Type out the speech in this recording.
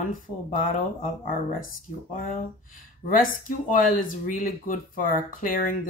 One full bottle of our Rescue Oil. Rescue Oil is really good for clearing the